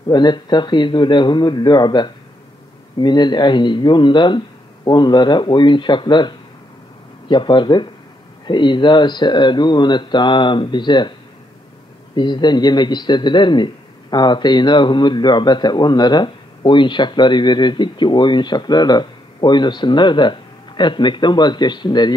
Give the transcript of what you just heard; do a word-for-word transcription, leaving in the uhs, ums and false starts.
Ve nettehizu lehumul lu'be minel ehni, yundan onlara oyuncaklar yapardık. Fe izâ se'elûne ta'am, bize bizden yemek istediler mi? Âteynâhumul lu'bete, onlara oyuncakları verirdik ki oyuncaklarla oynasınlar da etmekten vazgeçsinler.